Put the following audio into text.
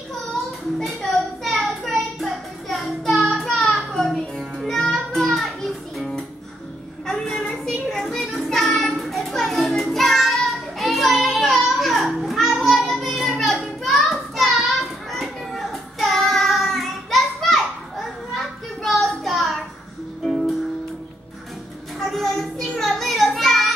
Cool. They both sound great, but they're just not right for me. Not right, you see. I'm gonna sing my little song and play the guitar and when I grow up, I wanna be a rock and roll star. Rock and roll star. That's right, a rock and roll star. I'm gonna sing my little song.